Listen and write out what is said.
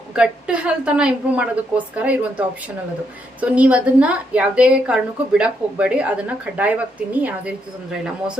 ಗಟ್ ಹೆಲ್ತನ್ನು improve ಮಾಡೋದಕ್ಕೋಸ್ಕರ ಇರುವಂಥ optional ಅದು. ಸೊ ನೀವು ಅದನ್ನ ಯಾವುದೇ ಕಾರಣಕ್ಕೂ ಬಿಡಕ್ಕೆ ಹೋಗಬೇಡಿ, ಅದನ್ನ ಕಡ್ಡಾಯವಾಗಿ ತಿನ್ನಿ, ಯಾವುದೇ ರೀತಿ ತೊಂದರೆ ಇಲ್ಲ. ಮೊಸರು.